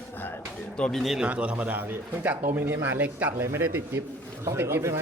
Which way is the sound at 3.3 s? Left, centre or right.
Right.